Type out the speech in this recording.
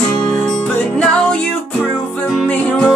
But now you've proven me wrong.